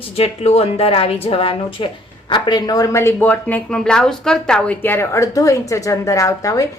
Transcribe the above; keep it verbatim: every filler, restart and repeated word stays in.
જેટલું અંદર આવી જવાનું છે. આપણે નોર્મલી બોટ નેકનું બ્લાઉઝ કરતા હોય ત્યારે અડધો ઇંચ જ અંદર આવતા હોય.